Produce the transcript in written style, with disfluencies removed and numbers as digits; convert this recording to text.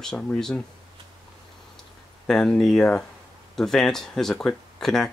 For some reason. Then the vent is a quick connect.